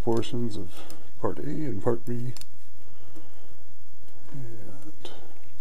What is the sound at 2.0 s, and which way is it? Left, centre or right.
Speech, centre.